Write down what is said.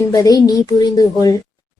என்பதை நீ புரிந்து கொள்.